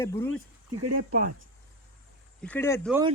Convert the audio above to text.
बुरुज, तिकडे 5, इकडे 2.